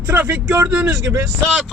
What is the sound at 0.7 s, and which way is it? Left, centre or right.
Speech, right.